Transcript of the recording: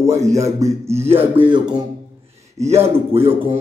Wá ìyá agbe, ìyá agbe ẹyọ kan, ìyá àlùkò ẹyọ kan.